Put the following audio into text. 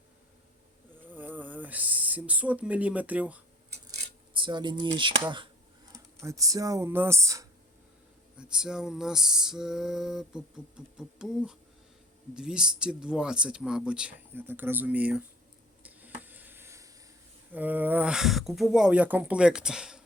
700 мм ця лінійка. А ця у нас пу-пу-пу-пу-пу, 220, мабуть, я так розумію. Купував я комплект.